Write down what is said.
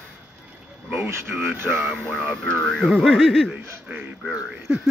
Most of the time when I bury a body, they stay buried.